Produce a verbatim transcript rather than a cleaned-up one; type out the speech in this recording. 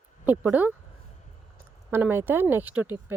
ఇప్పుడు మనమైతే next tip.